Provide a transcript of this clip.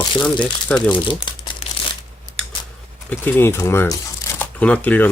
같긴 한데 식사 대용도 패키징이 정말 돈 아끼려는.